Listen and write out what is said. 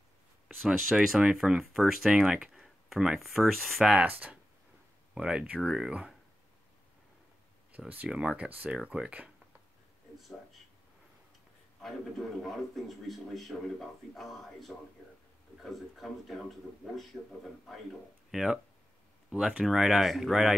Just want to show you something from the first thing, like from my first fast, what I drew. So let's see what Mark has to say real quick. And such. I have been doing a lot of things recently showing about the eyes on here because it comes down to the worship of an idol. Yep. Left and right eye. Right eye.